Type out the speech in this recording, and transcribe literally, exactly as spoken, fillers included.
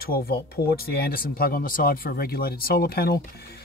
twelve volt ports, the Anderson plug on the side for a regulated solar panel.